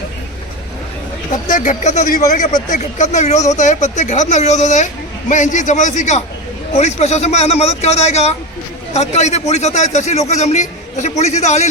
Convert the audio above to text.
प्रत्येक घटकाचा तुम्ही बघा की प्रत्येक घटकातना विरोध होत आहे, प्रत्येक घरातना विरोध होत आहे. मग यांची जबरदस्ती का? पोलीस प्रशासन मग यांना मदत करत आहे का? तात्काळ इथे पोलीस होत आहेत. जशी लोक जमली तसे पोलीस इथे आले.